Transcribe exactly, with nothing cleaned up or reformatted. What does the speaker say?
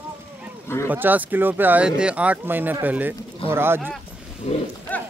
पचास किलो पे आए थे आठ महीने पहले और आज।